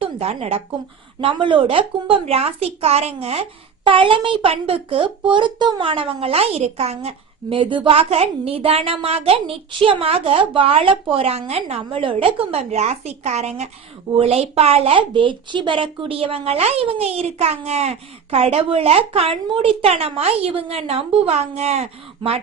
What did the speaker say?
மட்டும்தான் நடக்கும். நம்மளோட கும்பம் ராசிக்காரங்க தலைமை பண்புக்கு பொருத்தமானவங்களா இருக்காங்க. மெதுவாக நிதானமாக நிச்சயமாக வாழ போறாங்க நம்மளோட கும்பம் ராசிக்காரங்க. உழைப்பால வெற்றி பெறக்கூடியவங்களா இவங்க இருக்காங்க. கடவுளை கண்மூடித்தனமா இவங்க நம்புவாங்க.